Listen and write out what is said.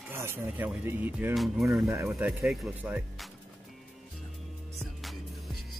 Gosh, man, I can't wait to eat, dude. I'm wondering what that cake looks like. Sounds good and delicious.